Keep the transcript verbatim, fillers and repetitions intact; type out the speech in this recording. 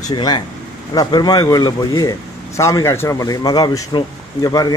வச்சுங்களேன். நல்லா பெருமாள் கோயிலில் போய் சாமிக்கு அர்ச்சனை பண்ணுறீங்க. மகாவிஷ்ணு இங்கே பாருங்கள்.